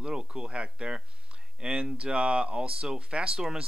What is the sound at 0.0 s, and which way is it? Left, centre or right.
Speech, right.